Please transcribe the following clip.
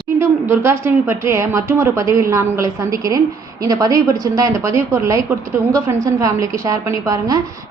மீண்டும் துர்காஷ்டமி பற்றிய மற்றொரு பதிவில் நான் உங்களை சந்திக்கிறேன். இந்த பதிவு பிடிச்சிருந்தா இந்த பதிவுக்கு ஒரு லைக் கொடுத்துட்டு உங்கள் ஃப்ரெண்ட்ஸ் அண்ட் ஃபேமிலிக்கு ஷேர் பண்ணி பாருங்கள்.